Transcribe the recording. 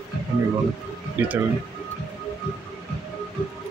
Rame banget detailnya.